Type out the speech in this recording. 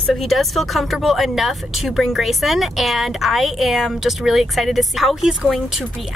So he does feel comfortable enough to bring Grayson, and I am just really excited to see how he's going to react.